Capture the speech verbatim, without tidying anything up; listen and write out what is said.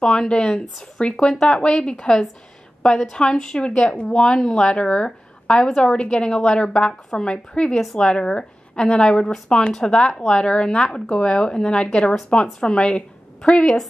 Correspondence frequent that way, because by the time she would get one letter, I was already getting a letter back from my previous letter, and then I would respond to that letter, and that would go out, and then I'd get a response from my previous